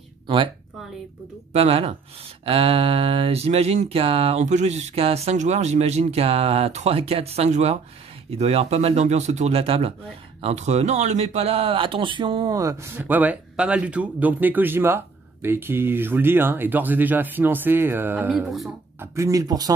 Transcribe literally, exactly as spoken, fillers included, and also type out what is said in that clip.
Ouais. Enfin, les poteaux. Pas mal. Euh, j'imagine qu'à... On peut jouer jusqu'à cinq joueurs. J'imagine qu'à trois, quatre, cinq joueurs, il doit y avoir pas mal d'ambiance autour de la table. Ouais. Entre non, le mets pas là, attention. Euh, ouais, ouais, pas mal du tout. Donc Nekojima, mais qui, je vous le dis, hein, est d'ores et déjà financé euh, à mille pour cent. À plus de mille pour cent.